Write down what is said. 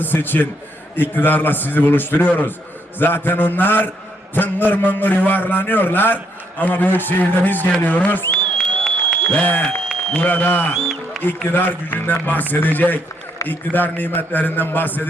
İçin iktidarla sizi buluşturuyoruz. Zaten onlar tıngır mıngır yuvarlanıyorlar ama büyük şehirde biz geliyoruz. Ve burada iktidar gücünden bahsedecek, iktidar nimetlerinden bahsedecek.